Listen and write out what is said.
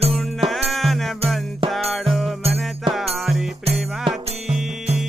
धुंडन बंचाडो मन तारी प्रेमाती।